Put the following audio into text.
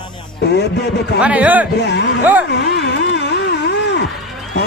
వద్దు వద్దు.